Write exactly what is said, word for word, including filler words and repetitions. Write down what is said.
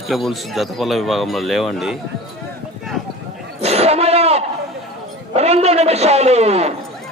Bulls జతపల్ల విభాగంలో లేవండి. సమయం రెండు నిమిషాలు.